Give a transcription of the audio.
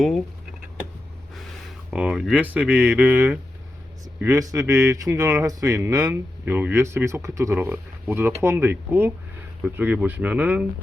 USB 충전을 할 수 있는 요 USB 소켓도 모두 다 포함되어 있고, 이쪽에 보시면은